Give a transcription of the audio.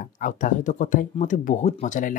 ଆଉ ତା ସହିତ କଥା ହେଇ ମୋତେ ବହୁତ ମଜା ଲାଗିଲା।